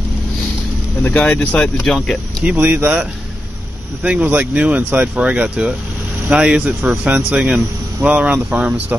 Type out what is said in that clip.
And the guy decided to junk it. Can you believe that? The thing was like new inside before I got to it. Now I use it for fencing and, well, around the farm and stuff.